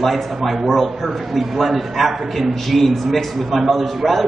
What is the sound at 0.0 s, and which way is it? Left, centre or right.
A man's voice, centre.